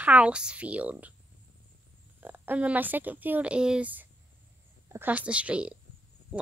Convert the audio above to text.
House field. And then my second field is across the street.